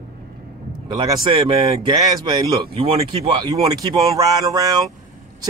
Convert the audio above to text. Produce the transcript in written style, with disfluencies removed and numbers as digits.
But like I said, man, gas, man, look, you want to keep on riding around?